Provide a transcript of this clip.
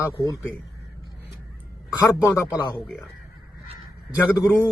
کھولتے، کھرباں دا بھلا ہو گیا۔ جگت گرو۔